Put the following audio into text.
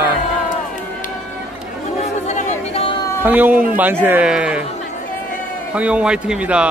황영웅 만세. 황영웅 화이팅입니다.